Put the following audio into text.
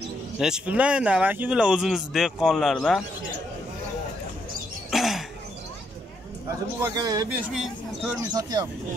Nechi puldan endi amaki bular o'zimiz dehqonlardan? Bu bakara 5000, 4000 sotyapmiz.